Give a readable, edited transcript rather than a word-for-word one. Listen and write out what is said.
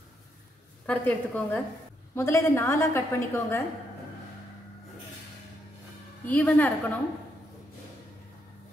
பருத்தி எடுத்துக்கோங்க. முதல்ல இதை நாலாக கட் பண்ணிக்கோங்க. ஈவனாக இருக்கணும்.